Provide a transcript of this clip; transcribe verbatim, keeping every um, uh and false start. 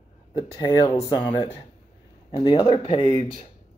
the tails on it. And the other page.